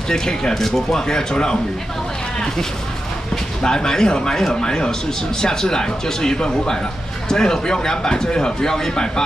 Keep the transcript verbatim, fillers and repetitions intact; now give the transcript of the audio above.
这客起来袂无半个做老鱼。来买一盒，买一盒，买一盒试试，下次来就是一份五百了。这一盒不用两百，这一盒不用一百八。